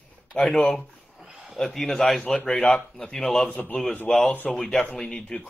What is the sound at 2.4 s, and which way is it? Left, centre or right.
Speech, left.